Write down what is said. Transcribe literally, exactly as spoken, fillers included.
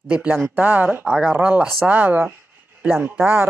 De plantar, agarrar la azada, plantar.